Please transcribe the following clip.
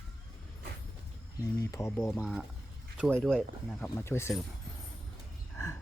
นี่มีผบ.มาช่วยด้วยนะครับ มาช่วยเสริม